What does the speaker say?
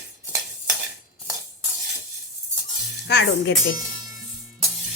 काढून घेते.